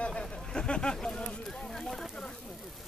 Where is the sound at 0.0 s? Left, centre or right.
Left.